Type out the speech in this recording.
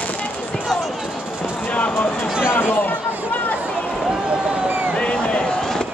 Ci siamo, ci siamo. Bene.